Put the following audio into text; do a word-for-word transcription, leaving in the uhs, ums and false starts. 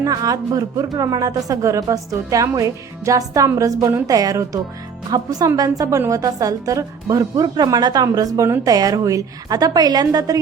आत भरपूर प्रमाणात असा गरब असतो, त्यामुळे जास्त आमरस बनून तयार होतो. हापूस आंब्यांचा बनवत असाल तर भरपूर प्रमाणात आमरस बनून तयार होईल. आता पहिल्यांदा तर.